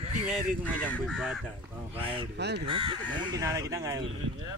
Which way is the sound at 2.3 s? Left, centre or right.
Right.